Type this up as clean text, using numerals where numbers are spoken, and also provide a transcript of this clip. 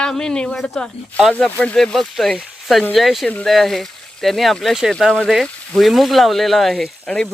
आम्ही निवडतो आहे. आज आपण जे बघतोय, संजय शिंदे आहे, त्यांनी आपल्या शेतामध्ये भुईमुग लावलेला आहे आणि.